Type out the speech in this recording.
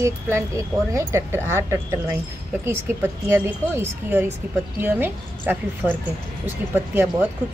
एक प्लांट एक और है टट्टल वाइन, क्योंकि इसकी पत्तियां देखो, इसकी और इसकी पत्तियों में काफ़ी फ़र्क है। उसकी पत्तियां बहुत खूब।